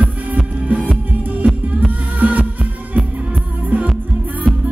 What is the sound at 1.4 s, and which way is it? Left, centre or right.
Music, right.